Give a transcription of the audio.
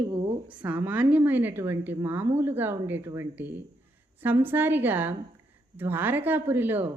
నీవు సామాన్యమైనటువంటి మామూలుగా ఉండేటువంటి సంసారిగా ద్వారకాపురిలో